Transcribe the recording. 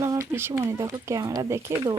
আমার পিসিমণি দেখো ক্যামেরা দেখে দৌড়।